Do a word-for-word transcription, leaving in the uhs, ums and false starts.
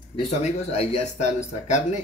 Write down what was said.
Listo amigos, ahí ya está nuestra carne.